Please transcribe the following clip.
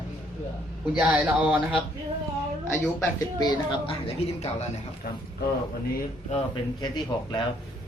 คุณยายละออนะครับ อายุ 80 ปีนะครับอ่ะเดี๋ยวพี่ดิมเก่าแล้วนะครับ ครับก็วันนี้ก็เป็นเคสที่ 6 แล้ว